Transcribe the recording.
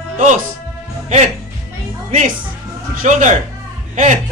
Toes, head, knees, shoulder, head.